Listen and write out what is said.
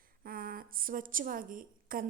ಸ್ವಚ್ಛವಾಗಿ.